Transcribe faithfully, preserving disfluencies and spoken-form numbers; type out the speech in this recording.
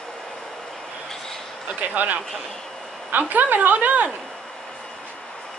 Okay, hold on, I'm coming. I'm coming, hold on.